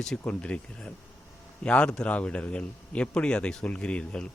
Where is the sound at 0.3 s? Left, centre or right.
Centre.